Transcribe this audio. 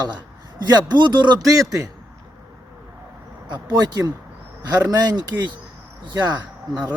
Я буду родити. А потім гарненький я народжу.